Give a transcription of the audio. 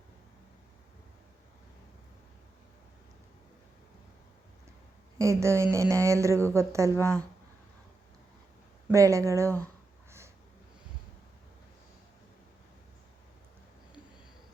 ಇದು ಇನ್ನೇನು ಎಲ್ರಿಗೂ ಗೊತ್ತಲ್ವಾ ಬೇಳೆಗಳು.